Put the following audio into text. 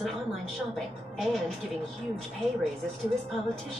Online shopping and giving huge pay raises to his politicians.